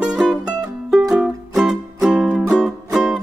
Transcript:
(no speech)